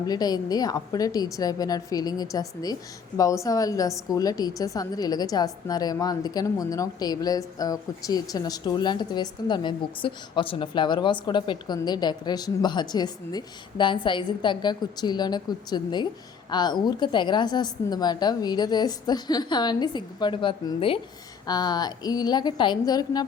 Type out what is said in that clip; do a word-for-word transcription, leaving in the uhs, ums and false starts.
Complete అయింది. అప్పుడే teacher అయిపోయినట్టు ఫీలింగ్ ఇచ్చేస్తుంది. బహుశా వాళ్ళ స్కూల్లో టీచర్స్ అందరూ ఇలాగే చేస్తున్నారేమో, అందుకని ముందున ఒక టేబుల్ కుర్చీ, చిన్న స్టూల్ లాంటిది వేసుకుని దాని మీద బుక్స్, ఒక చిన్న ఫ్లవర్ వాస్ కూడా పెట్టుకుంది. డెకరేషన్ బాగా చేసింది. దాని సైజుకి తగ్గ కుర్చీలోనే కూర్చుంది. ఆ ఊరికే తెగరాసేస్తుంది అన్నమాట. వీడియో తీస్తున్నా అన్నీ సిగ్గుపడిపోతుంది. ఇలాగ టైం దొరికినప్పుడు.